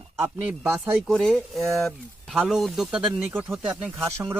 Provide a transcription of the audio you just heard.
আপনি বাছাই করে ভালো উদ্যোক্তাদের নিকট হতে আপনি ঘাস সংগ্রহ।